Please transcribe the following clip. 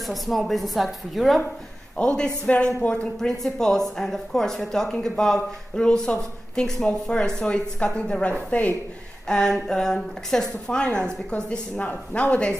Of Small Business Act for Europe. All these very important principles, and of course we're talking about rules of think small first, so it's cutting the red tape, and access to finance, because this is nowadays.